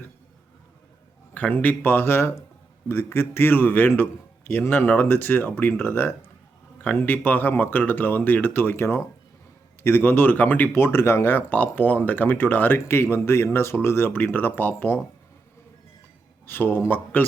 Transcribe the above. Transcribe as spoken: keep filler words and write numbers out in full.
கண்டிப்பாக இதுக்கு தீர்வு வேண்டும். என்ன நடந்துச்சு அப்படின்றத கண்டிப்பாக மக்களிடத்தில் வந்து எடுத்து வைக்கணும். இதுக்கு வந்து ஒரு கமிட்டி போட்டிருக்காங்க, பார்ப்போம். அந்த கமிட்டியோட அறிக்கை வந்து என்ன சொல்லுது அப்படின்றத பார்ப்போம். ஸோ மக்கள்.